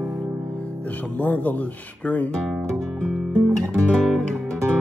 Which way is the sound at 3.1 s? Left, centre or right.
Centre.